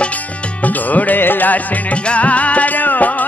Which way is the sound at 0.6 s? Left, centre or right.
Left.